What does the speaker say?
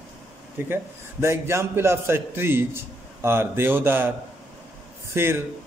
ठीक है। The example of such trees are deodar, fir,